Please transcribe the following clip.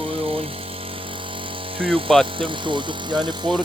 Suyu bastırmış olduk. Yani boru.